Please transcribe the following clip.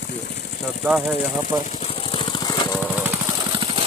श्रद्धा है यहाँ पर। और।